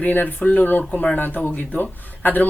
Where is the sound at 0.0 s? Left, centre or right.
Left.